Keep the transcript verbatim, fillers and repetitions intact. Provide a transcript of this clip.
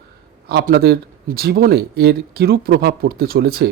আপনাদের জীবনে এর কিরূপ প্রভাব পড়তে চলেছে।